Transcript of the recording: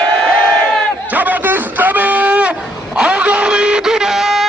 জামাত ইসলামী আগামী দিনে।